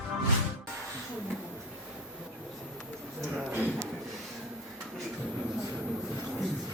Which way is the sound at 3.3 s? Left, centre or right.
Right.